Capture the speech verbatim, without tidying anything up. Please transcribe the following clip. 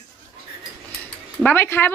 বাবাই খায়।